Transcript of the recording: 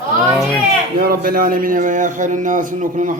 Amin. Ya Rabbel alemin ve ya hayrun nasin.